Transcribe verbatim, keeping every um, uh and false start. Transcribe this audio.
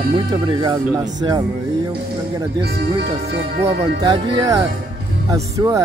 Muito obrigado, Marcelo. E eu agradeço muito a sua boa vontade e a, a sua